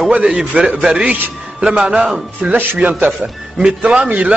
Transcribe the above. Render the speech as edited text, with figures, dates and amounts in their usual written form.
Wa berrik, lameɛna tella cwiya n tafat. Mi ṭṭlam yella.